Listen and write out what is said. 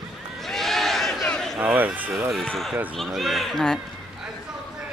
Ah ouais, parce que là, les occasions, il y en a eu, hein. Ouais.